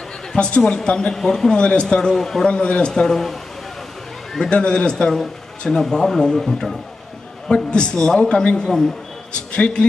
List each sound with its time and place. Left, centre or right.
0.3 s speech: centre
1.6 s speech: centre
2.5 s speech: left
4.5 s a man's voice: left
5.8 s a man's voice: centre